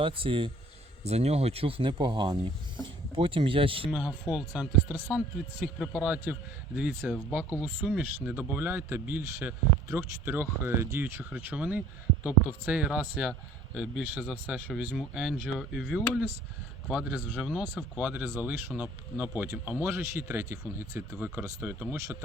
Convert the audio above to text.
За нього чув непогані. Потім я ще Мегафол, це антистресант від всіх препаратів. Дивіться, в бакову суміш не додавайте більше 3-4 діючих речовини. Тобто в цей раз я більше за все, що візьму Енджіо і Віоліс. Квадріс вже вносив, квадріс залишу на потім. А може, ще й третій фунгіцид використаю, тому що.